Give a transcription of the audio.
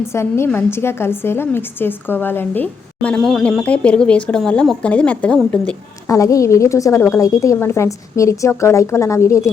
అన్నీ మంచిగా కలిసేలా మిక్స్ చేసుకోవాలండి. మనము నిమ్మకాయ పెరుగు వేసుకోవడం వల్ల ముక్క అనేది మెత్తగా ఉంటుంది. అలాగే ఈ వీడియో చూసే వాళ్ళు ఒక లైక్ అయితే ఇవ్వండి ఫ్రెండ్స్. మీరు ఇచ్చే ఒక లైక్ వల్ల నా వీడియో అయితే.